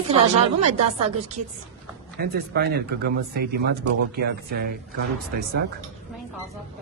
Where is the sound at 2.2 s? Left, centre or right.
Right.